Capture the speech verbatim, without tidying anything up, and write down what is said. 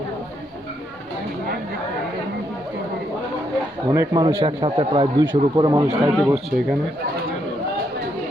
অনেক মানুষ একসাথে, প্রায় দুইশোর উপরে মানুষ খাইতে বসছে এখানে।